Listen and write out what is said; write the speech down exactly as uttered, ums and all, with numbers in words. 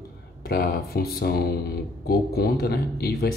Para a função gol contra, né? E vai